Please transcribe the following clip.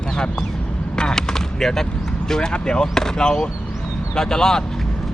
นะครับ อ่ะเดี๋ยวจะดูนะครับ เดี๋ยวเราจะลอด